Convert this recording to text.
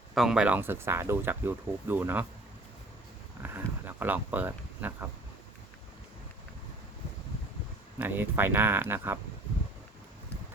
ต้องไปลองศึกษาดูจาก YouTube ดูเนาะ แล้วก็ลองเปิดนะครับ อันนี้ไฟหน้านะครับ